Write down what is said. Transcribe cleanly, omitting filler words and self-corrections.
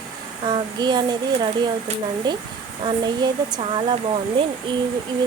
గీ అనేది రెడీ అవుతుందండి. నెయ్యి అయితే చాలా బాగుంది. ఈ.